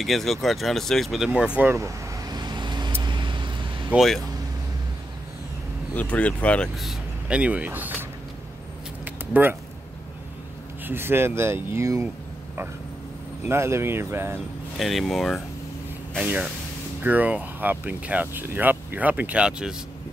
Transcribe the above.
Against go-karts or Honda Civics, but they're more affordable. Golya. Those are pretty good products. Anyways, bruh, she said that you are not living in your van anymore, and your girl hopping couches. You're hopping couches.